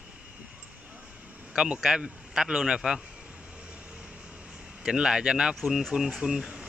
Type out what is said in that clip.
Có một cái tắt luôn rồi phải không? Chỉnh lại cho nó full full full.